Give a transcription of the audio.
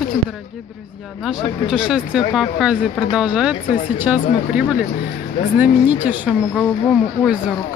Дорогие друзья, наше путешествие по Абхазии продолжается, и сейчас мы прибыли к знаменитейшему Голубому озеру.